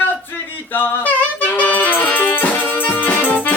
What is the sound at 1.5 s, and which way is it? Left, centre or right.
Music, left.